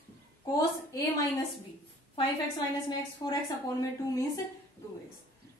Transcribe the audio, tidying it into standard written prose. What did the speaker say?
Cos a minus b, 5x minus में x, 4x upon में 2 means 2x।